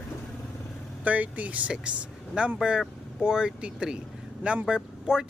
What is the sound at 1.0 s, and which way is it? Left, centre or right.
Speech, right.